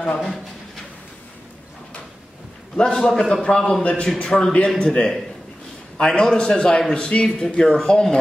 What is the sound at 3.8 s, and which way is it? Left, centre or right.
Speech, left.